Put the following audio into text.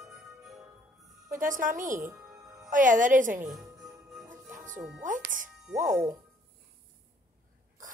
Wait, that's not me. Oh yeah, that isn't me. 1,000 what? Whoa.